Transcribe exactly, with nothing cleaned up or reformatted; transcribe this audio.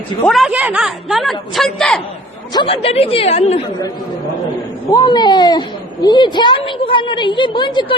오라게 나, 나는 절대 저건 내리지 않는. 오메, 이게 대한민국 하늘에 이게 뭔 짓거리.